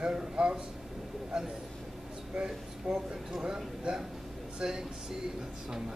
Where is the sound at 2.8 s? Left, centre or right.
Right.